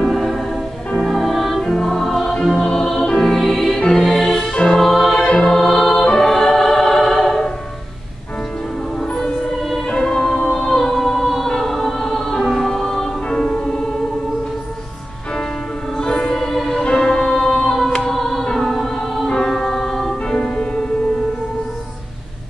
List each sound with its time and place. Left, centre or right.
0.1 s music: centre
4.5 s music: centre
4.7 s music: centre
9.0 s music: centre
9.6 s music: centre
9.8 s music: centre
16.0 s music: centre